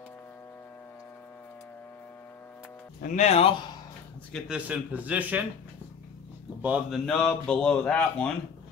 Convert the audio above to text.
And now, let's get this in position. Above the nub, below that one.